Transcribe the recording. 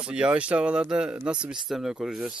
Yağışlı havalarda nasıl bir sistemle koruyacağız?